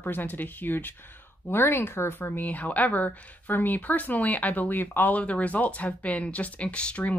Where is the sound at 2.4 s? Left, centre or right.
Left.